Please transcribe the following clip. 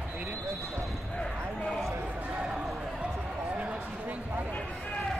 Aiden? I know. You know what? He trains hard.